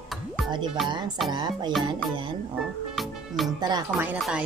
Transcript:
O, diba? Ang sarap. Ayan, ayan. O. Tara, kumain na tayo.